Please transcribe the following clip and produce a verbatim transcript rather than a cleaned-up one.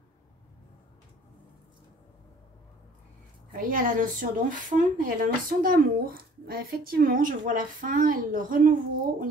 Il y a la notion d'enfant et la notion d'amour. Effectivement, je vois la fin et le renouveau au